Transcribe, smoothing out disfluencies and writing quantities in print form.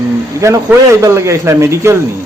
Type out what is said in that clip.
এখানে কই আইবার লাগি আইছলা, মেডিকেল নি?